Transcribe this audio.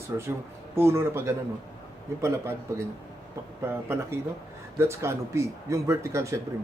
Yung puno na pag ano, no? Yung palapad, pag ganyan, palaki, no? That's canopy. Yung vertical, syempre,